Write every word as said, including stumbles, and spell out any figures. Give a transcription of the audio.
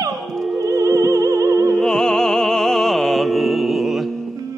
L'amour.